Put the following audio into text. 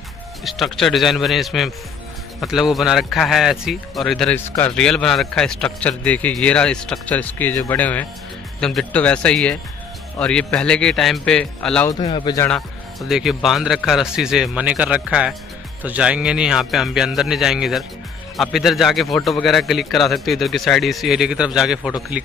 Structure design बने इसमें, मतलब वो बना रखा है ऐसी, और इधर इसका रियल बना रखा है स्ट्रक्चर। देखिए ये रहा स्ट्रक्चर इसके जो बने हुए हैं, एकदम डिट्टो वैसा ही है। और ये पहले के टाइम पे अलाउ था यहाँ पे जाना। तो देखिए बांध रखा है रस्सी से, मने कर रखा है, तो जाएंगे नहीं यहाँ पे, हम भी अंदर नहीं जाएंगे इधर। आप इधर जाके फ़ोटो वगैरह क्लिक करा सकते हो, इधर की साइड इस एरिया की तरफ जाके फ़ोटो क्लिक।